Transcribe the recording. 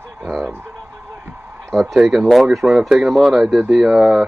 I've taken longest run I've taken them on. I did the